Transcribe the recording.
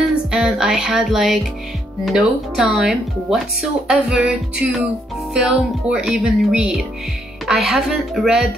And I had like no time whatsoever to film or even read. I haven't read